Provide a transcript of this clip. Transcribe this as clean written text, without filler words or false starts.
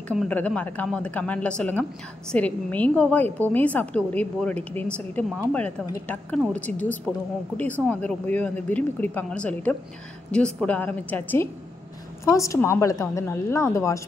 பிடிக்கும்ன்றதை மறக்காமல் வந்து கமெண்டில் சொல்லுங்கள். சரி, மேங்கோவாக எப்போவுமே சாப்பிட்டு ஒரே போர் அடிக்குதுன்னு சொல்லிட்டு மாம்பழத்தை வந்து டக்குன்னு உரித்து ஜூஸ் போடுவோம், குட்டீஸும் வந்து ரொம்பவே வந்து விரும்பி குடிப்பாங்கன்னு சொல்லிட்டு ஜூஸ் போட ஆரம்பித்தாச்சு. ஃபர்ஸ்ட் மாம்பழத்தை வந்து நல்லா வந்து வாஷ்